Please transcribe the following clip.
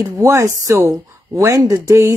It was so when the days